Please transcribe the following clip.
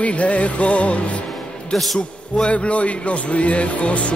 Muy lejos de su pueblo y los viejos.